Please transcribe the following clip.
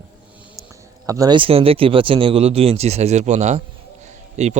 আপনারা স্ক্রিনে দেখতেই পাচ্ছেন এগুলো 2 ইঞ্চি সাইজের পোনা। এই।